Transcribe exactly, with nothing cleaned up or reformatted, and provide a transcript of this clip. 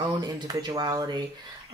Own individuality.